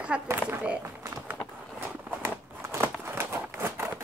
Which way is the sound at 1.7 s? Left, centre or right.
Right.